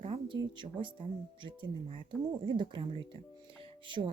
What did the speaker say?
Справді чогось там в житті немає. Тому відокремлюйте, що